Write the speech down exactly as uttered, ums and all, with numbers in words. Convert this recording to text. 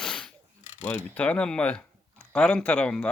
Vay bir tanem vay. Karın tarafında.